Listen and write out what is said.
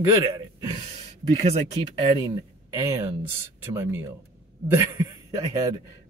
Good at it. Because I keep adding ands to my meal. I had